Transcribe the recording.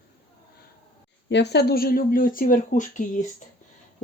Я все дуже люблю ці верхушки їсти.